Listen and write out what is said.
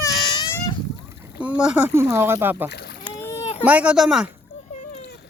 Mama, okay, Papa. Ma, ikaw daw, ma.